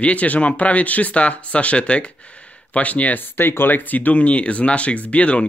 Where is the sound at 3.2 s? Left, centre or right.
Left.